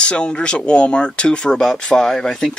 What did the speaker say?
Cylinders at Walmart, 2 for about $5. I think